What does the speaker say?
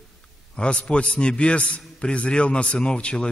Господь с небес призрел на сынов человеческих.